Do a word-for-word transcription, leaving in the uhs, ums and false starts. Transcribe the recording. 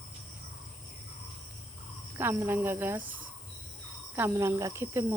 কামরাঙ্গা গাছ, কামরাঙ্গা খেতে।